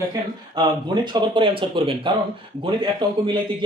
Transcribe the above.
দেখেন, গণিত সবার পরে অ্যান্সার করবেন, কারণ গণিত একটা অঙ্ক মিলাইতে গিয়ে।